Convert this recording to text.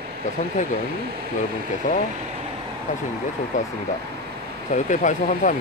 그러니까 선택은 여러분께서 하시는 게 좋을 것 같습니다. 자, 여기까지 봐주셔서 감사합니다.